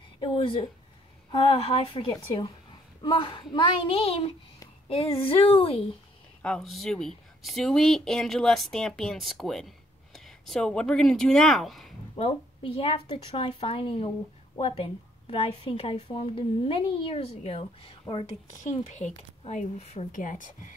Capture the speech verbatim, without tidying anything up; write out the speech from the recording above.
It was, uh, I forget too. My, my name is Zooey. Oh, Zooey. Zooey, Angela, Stampy, and Squid. So what we're gonna do now? Well, we have to try finding a weapon that I think I formed many years ago, or the King Pig, I forget.